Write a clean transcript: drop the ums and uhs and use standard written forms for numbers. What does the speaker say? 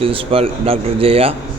Principal doctor Jaya.